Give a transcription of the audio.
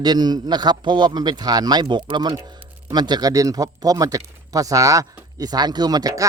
เด็นนะครับ เพราะว่ามันเป็นถ่านไม้บกแล้วมันจะกระเด็นเพราะมันจะภาษาอีสานคือมันจะก้า